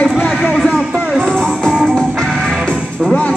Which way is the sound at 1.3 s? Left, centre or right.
Centre.